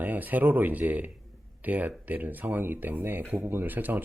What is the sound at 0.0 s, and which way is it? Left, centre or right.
Speech, right.